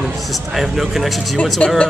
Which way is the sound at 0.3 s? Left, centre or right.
Centre.